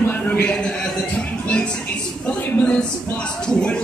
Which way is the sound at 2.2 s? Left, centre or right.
Centre.